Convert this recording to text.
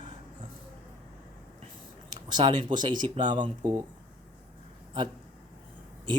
Usalin po sa isip lamang po at.